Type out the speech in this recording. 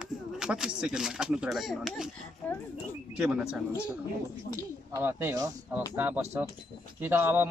25 सेकेन्डमा आफ्नो कुरा राख्नु, के भन्न चाहनुहुन्छ? अब त्यही हो, अब कहाँ बस्छ कि त अब।